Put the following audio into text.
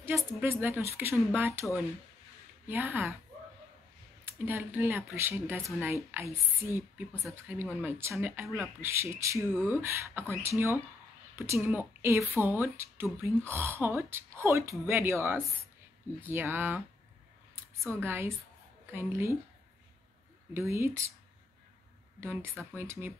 Just press that notification button. Yeah. And I really appreciate, guys, when I see people subscribing on my channel. I will appreciate you. I continue putting more effort to bring hot, hot videos. Yeah. So guys, kindly do it. Don't disappoint me.